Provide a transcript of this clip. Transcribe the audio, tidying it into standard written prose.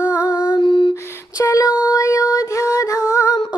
चलो अयोध्या धाम।